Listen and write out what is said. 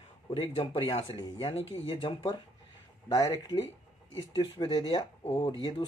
और एक जंपर यहाँ से लिए, यानी कि ये जंपर डायरेक्टली इस टिप्स पे दे दिया और ये दूसरा।